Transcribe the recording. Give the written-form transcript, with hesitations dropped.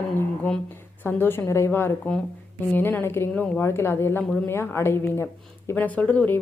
நீங்கும், சந்தோஷம் நிறைவாக இருக்கும். நீங்கள் என்ன நினைக்கிறீங்களோ உங்கள் வாழ்க்கையில் அதையெல்லாம் முழுமையாக அடைவீங்க. இப்போ நான் சொல்கிறது ஒரு.